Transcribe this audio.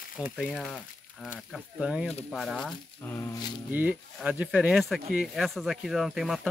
Contém a castanha do Pará. E a diferença é que essas aqui já não tem uma